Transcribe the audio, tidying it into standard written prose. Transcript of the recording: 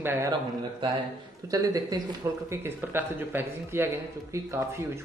वगैरह होने लगता है। तो चलिए देखते हैं इसको खोल करके किस प्रकार से जो पैकेजिंग किया गया है, जो कि काफ़ी।